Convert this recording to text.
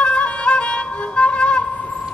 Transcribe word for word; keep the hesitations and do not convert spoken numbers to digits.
(no speech)